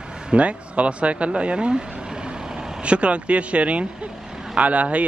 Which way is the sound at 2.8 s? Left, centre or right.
Right.